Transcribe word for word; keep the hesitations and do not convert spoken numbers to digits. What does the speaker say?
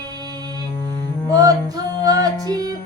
বদ্ধ আছি।